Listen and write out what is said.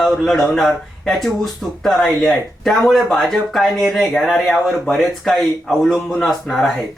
लढवणार याची उत्सुकता राहिली आहे. त्यामुळे भाजप काय निर्णय घेणार यावर बरेच काही अवलंबून असणार आहे.